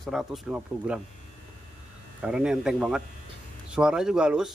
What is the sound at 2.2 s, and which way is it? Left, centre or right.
Speech, centre.